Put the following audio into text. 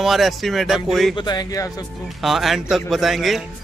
हमारा एस्टिमेट है, कोई बताएंगे आप सबको। हाँ, एंड तक बताएंगे।